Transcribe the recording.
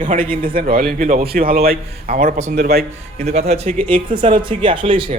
কারণে কিনতেছেন। Royal Enfield অবশ্যই ভালো বাইক, আমারও পছন্দের বাইক, কিন্তু কথা হচ্ছে কি এক্সএসআর হচ্ছে কি আসলেই সেরা।